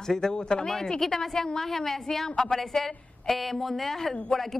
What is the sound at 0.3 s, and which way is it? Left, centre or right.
A woman's voice, left.